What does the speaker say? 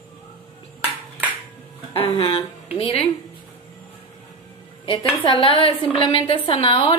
Ajá, miren. Esta ensalada es simplemente zanahoria.